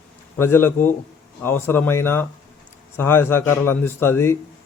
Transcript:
ప్రజలకు అవసరమైన సహాయ సహకారాలు అందిస్తుంది.